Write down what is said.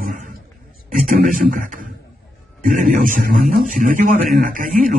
Este hombre es un crack. Yo le veo observando, si lo llego a ver en la calle, lo